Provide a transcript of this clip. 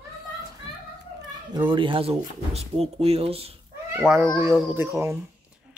It already has a spoke wheels, wire wheels, what they call them.